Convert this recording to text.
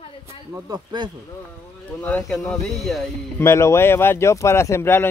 Unos 2 pesos. Una vez que no había y... Me lo voy a llevar yo para sembrarlo.